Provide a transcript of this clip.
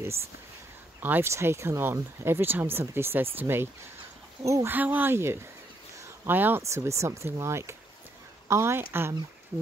I've taken on every time somebody says to me, "Oh, how are you?" I answer with something like, "I am